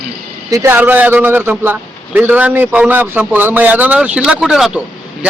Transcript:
तिथे अर्धा यादवनगर संपला, बिल्डरांनी पवना संपवला, मग यादवनगर शिल्लक कुठे राहतो?